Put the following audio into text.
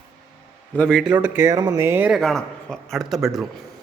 ഇത് വീട്ടിലോട്ട് കയറുമ്പോൾ നേരെ കാണാം അടുത്ത ബെഡ്റൂം.